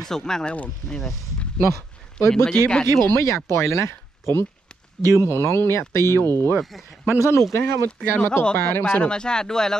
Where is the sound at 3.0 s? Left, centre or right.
Left.